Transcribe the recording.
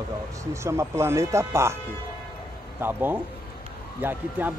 Se chama Planeta Parque, tá bom? E aqui tem a